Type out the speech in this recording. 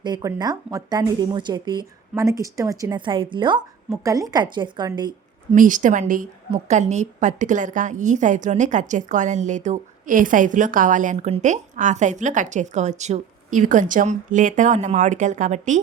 లేకుండా మొత్తాన్ని రిమూవ్ చేసి మనకి ఇష్టం వచ్చిన సైజులో ముక్కల్ని కట్ చేసుకోండి. మీ ఇష్టం అండి, ముక్కల్ని పర్టికులర్గా ఈ సైజులోనే కట్ చేసుకోవాలని లేదు. ఏ సైజులో కావాలి అనుకుంటే ఆ సైజులో కట్ చేసుకోవచ్చు. ఇవి కొంచెం లేతగా ఉన్న మామిడికాయలు కాబట్టి.